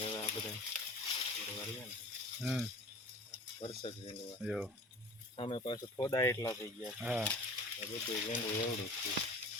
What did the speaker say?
હવે આ બધા છોડવા રહ્યા ને. વરસાદ ઝીંડવા. જો. સામે પાછું ફોદા એટલા થઈ ગયા. આ બધું ઝીંડવું એવડું છે.